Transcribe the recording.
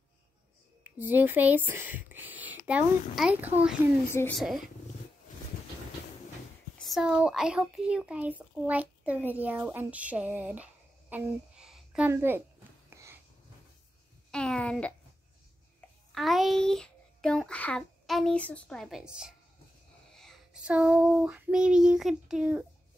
Zoo Face. That one, I call him Zeuser. So I hope you guys liked the video and shared and come and I don't have any subscribers. So maybe you could do.